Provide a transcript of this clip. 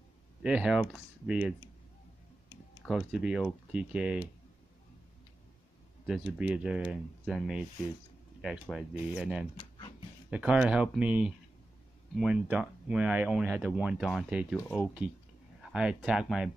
It helps be close to be OTK, Distributor, and Zenmaines XYZ. And then the card helped me when I only had the one Dante to Oki. I attacked my